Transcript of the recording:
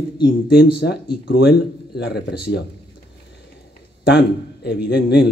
Intensa i cruel la repressió. Tant, evidentment,